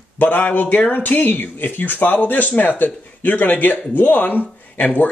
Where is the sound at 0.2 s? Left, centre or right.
Left.